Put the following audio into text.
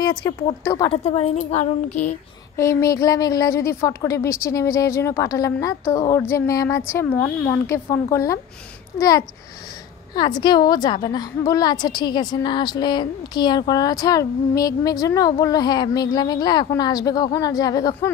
আজকে পড়তেও পাঠাতে পারিনি, কারণ কি এই মেঘলা মেঘলা যদি ফট করে বৃষ্টি নেমে যায়, এর জন্য পাঠালাম না। তো ওর যে ম্যাম আছে মনকে ফোন করলাম যে আজকে ও যাবে না। বললো আচ্ছা ঠিক আছে, না আসলে কী আর করার আছে। আর মেঘ মেঘ জন্য ও বললো হ্যাঁ মেঘলা মেঘলা, এখন আসবে কখন আর যাবে কখন।